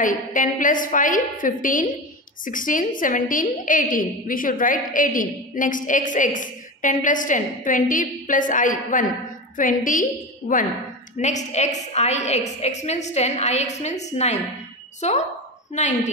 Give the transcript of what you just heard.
10 plus 5, 15, 16, 17, 18. We should write 18. Next XX, 10 plus 10, 20 plus I, 1, 21. Next X, I, X. X means 10, I, X means 9. So 19.